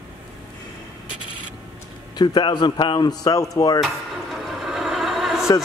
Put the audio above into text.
2,000 pound Southworth.